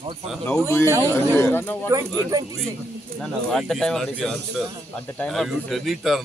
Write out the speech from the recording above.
Now doing earlier. 2026. No, at the time of Not the answer. Have At the time of you done it or